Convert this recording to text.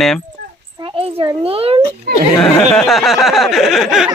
Name? What is your name?